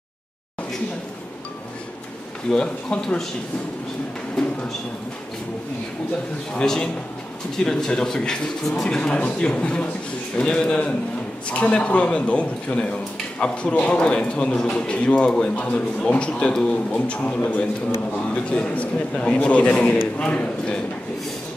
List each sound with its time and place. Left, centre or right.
2.5 s a man's voice: left
4.4 s a sound: centre
6.5 s a man's voice: centre